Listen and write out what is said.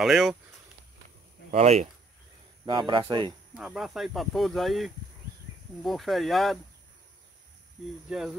Valeu? Fala aí. Dá um abraço aí. Um abraço aí pra todos aí. Um bom feriado. E Jesus.